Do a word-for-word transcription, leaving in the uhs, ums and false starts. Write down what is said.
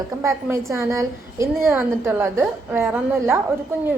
Welcome back my channel. ഇന്ന് ഞാൻ വന്നിട്ടുള്ളത് വേറെ ഒന്നുമില്ല, ഒരു കുഞ്ഞു.